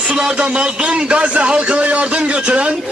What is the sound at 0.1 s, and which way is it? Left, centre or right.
A man's voice, right.